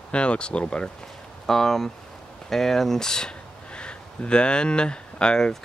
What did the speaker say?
That looks a little better. And then I've